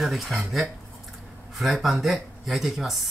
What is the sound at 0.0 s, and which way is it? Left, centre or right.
Speech, centre.